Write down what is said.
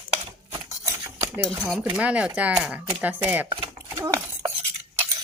เริ่มหอมขึ้นมาแล้วจ้า เป็นตาแซ่บ